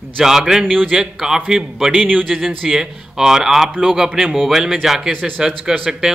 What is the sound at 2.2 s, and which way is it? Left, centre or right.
Speech, centre.